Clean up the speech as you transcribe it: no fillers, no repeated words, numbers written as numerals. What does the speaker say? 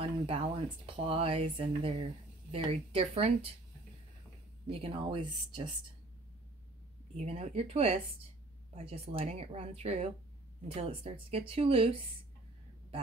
Unbalanced plies and they're very different, you can always just even out your twist by just letting it run through until it starts to get too loose.